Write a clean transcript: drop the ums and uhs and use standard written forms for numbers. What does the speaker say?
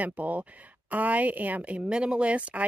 Simple. I am a minimalist. I